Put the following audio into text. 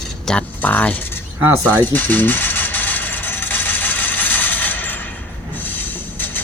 จัดไป ห้าสายคิดถึง